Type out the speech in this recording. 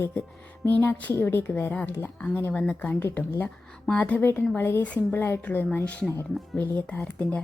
മീനാക്ഷി ഇവിടേക്ക് വരാറില്ല. അങ്ങനെ വന്ന് കണ്ടിട്ടുമില്ല. മാധവേട്ടൻ വളരെ സിമ്പിളായിട്ടുള്ളൊരു മനുഷ്യനായിരുന്നു. വലിയ താരത്തിന്റെ.